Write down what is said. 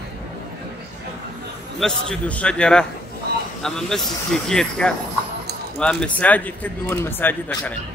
Masjidu Shajara ama masjidkii geedka waa masaajid ka duwan masaajidda kale.